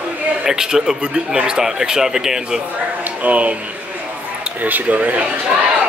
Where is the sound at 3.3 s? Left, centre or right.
Right.